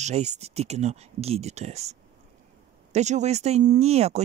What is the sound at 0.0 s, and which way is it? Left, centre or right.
Speech, right.